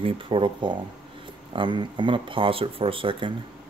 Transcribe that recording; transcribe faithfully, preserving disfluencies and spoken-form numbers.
Protocol. Um, I'm gonna pause it for a second.